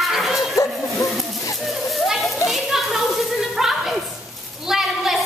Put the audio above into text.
Like, they've got Moses and the prophets. Let them listen.